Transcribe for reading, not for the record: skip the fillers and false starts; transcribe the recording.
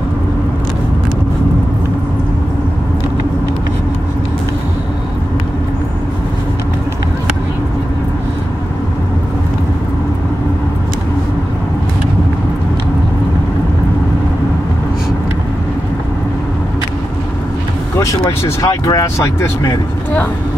Gosha likes his high grass like this, Mandy. Yeah.